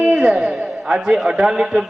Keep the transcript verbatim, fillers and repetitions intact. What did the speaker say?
આજે અઢાર લીટર.